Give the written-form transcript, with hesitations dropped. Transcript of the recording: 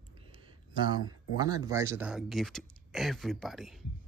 Now, one advice that I give to everybody.